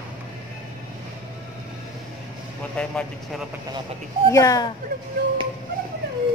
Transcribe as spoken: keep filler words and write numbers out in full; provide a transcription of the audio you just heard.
Kuha tayo Magic Sarap at saka patis. Yeah.